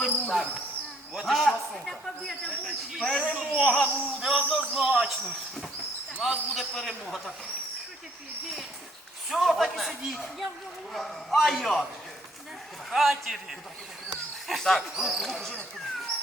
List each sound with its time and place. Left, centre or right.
0.0 s a sound: centre
1.1 s a man's voice: centre
3.3 s a man's voice: centre
3.6 s a man's voice: centre
6.1 s a man's voice: centre
6.5 s a man's voice: centre
9.3 s a man's voice: centre
12.9 s a man's voice: centre